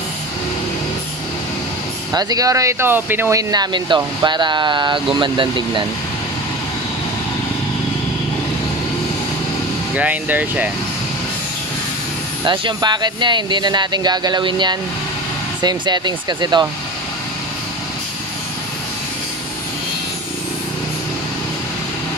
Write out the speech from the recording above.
Siguro ito, pinuhin namin to para gumandang tignan. Grinder siya. Tapos yung pocket niya, hindi na natin gagalawin yan. Same settings kasi to.